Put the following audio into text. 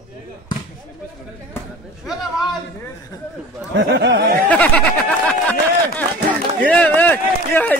ये।